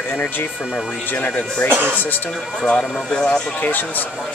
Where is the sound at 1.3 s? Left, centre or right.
Centre.